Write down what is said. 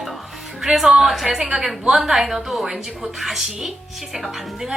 그래서 제 생각엔 무한다이너도 왠지 곧 다시 시세가 반등할.